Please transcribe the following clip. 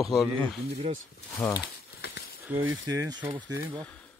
Yoxlardır. İndi biraz Hə. Böyüyüb deyin, solub deyin, bax.